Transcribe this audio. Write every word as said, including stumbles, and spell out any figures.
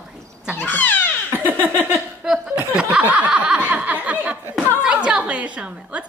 咋个？再叫唤一声呗，我。